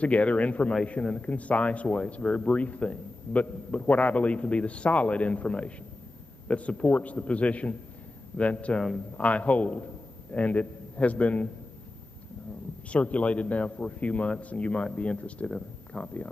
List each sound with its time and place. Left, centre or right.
0.0 s speech: left
12.9 s speech: left
15.5 s speech: centre